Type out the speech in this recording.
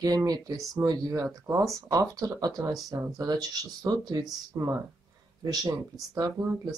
Геометрия, 7-9 класс, автор Атанасян, задача 637. Решение представлено для